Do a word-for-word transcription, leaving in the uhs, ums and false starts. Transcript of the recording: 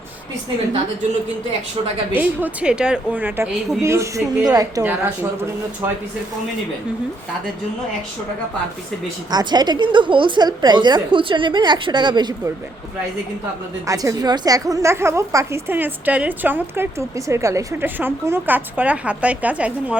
Piece নেবেন তাদের জন্য কিন্তু একশো টাকা বেশি। এই হচ্ছে এটার ওড়নাটা, খুবই এই ভিডিও থেকে সুন্দর একটা ওড়না যারা কিন্তু। সর্বনিম্ন ছয় পিসের কমে নেবেন তাদের জন্য একশো টাকা পার পিসে বেশি থাকবে। আচ্ছা, এটা কিন্তু হোলসেল প্রাইস, যারা Wholesale। খুচরা নেবেন একশো টাকা বেশি পড়বে। প্রাইসে কিন্তু আপনাদের দিচ্ছি। আচ্ছা ভিউয়ার্স, এখন দেখাবো পাকিস্তানি স্টাইলের চমৎকার টু পিসের কালেকশন। এটা সম্পূর্ণ কাজ করা, হাতায় কাজ, একদম।